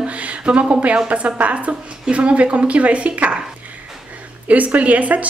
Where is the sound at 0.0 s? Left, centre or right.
Right.